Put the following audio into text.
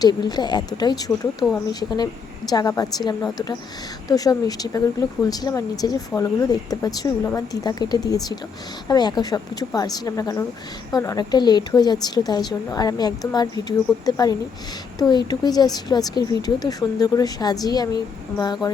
টেবিলটা এতটাই ছোট, তো আমি সেখানে জায়গা পাচ্ছিলাম না অতটা। তো সব মিষ্টির প্যাকেটগুলো খুলছিলাম, আর নিচে যে ফলগুলো দেখতে পাচ্ছ এগুলো আমার দিদা কেটে দিয়েছিল। আমি একা সব কিছু পারছিলাম না, কারণ অনেকটা লেট হয়ে যাচ্ছিলো তাই জন্য। আর আমি একদম আর ভিডিও করতে পারিনি। তো এইটুকুই যা ছিল আজকের ভিডিও। তো সুন্দর করে সাজিয়ে আমি।